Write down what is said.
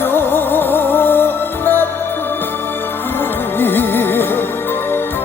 나도.